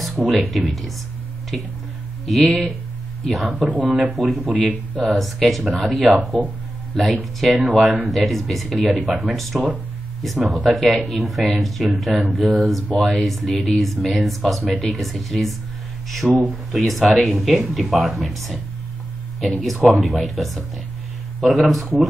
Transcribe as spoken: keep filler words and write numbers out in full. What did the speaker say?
School activities, ठीक है। ये यहाँ पर उन्होंने पूरी की पूरी एक स्केच बना दिया आपको, like Chen one that is basically a department store। इसमें होता क्या है, infant, children, girls, boys, ladies, men's, cosmetic, accessories, shoe, तो ये सारे इनके डिपार्टमेंट्स हैं, यानी कि इसको हम डिवाइड कर सकते हैं। और अगर हम स्कूल।